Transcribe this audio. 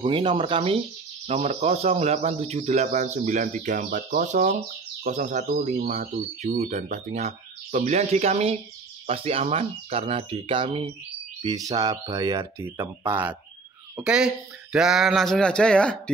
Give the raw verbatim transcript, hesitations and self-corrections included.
Hubungi nomor kami, nomor nol delapan tujuh delapan sembilan tiga empat nol nol satu lima tujuh, dan pastinya pembelian di kami pasti aman karena di kami bisa bayar di tempat. Oke, dan langsung saja ya.